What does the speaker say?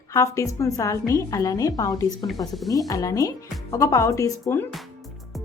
Half tea spoon సాల్ట్ని, అలానే పావు టీ స్పూన్ పసుపుని, అలానే ఒక పావు టీ స్పూన్.